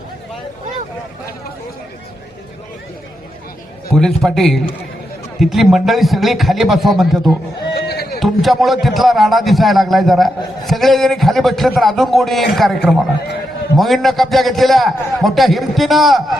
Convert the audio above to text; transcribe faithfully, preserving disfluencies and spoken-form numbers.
Police Patil, तिथली मंडळी सगळी खाली बसवा म्हणते तो. तुमच्यामुळं तिथला राडा दिसायला लागलाय जरा. सगळे जरी खाली बसले तर अजून गोडी येईल कार्यक्रमाला. मोहीननं कब्जा घेतलेल्या मोठ्या हिमतीनं.